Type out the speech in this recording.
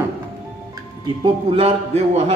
Y Popular de Oaxaca.